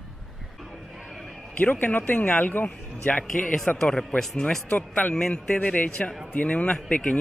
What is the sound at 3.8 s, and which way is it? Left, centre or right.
Speech, centre.